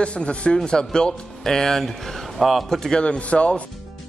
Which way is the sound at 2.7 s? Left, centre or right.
Centre.